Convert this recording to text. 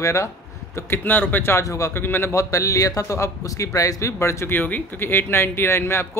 वगैरह, तो कितना रुपए चार्ज होगा, क्योंकि मैंने बहुत पहले लिया था तो अब उसकी प्राइस भी बढ़ चुकी होगी, क्योंकि 899 में आपको।